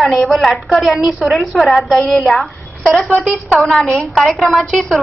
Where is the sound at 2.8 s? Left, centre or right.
Centre.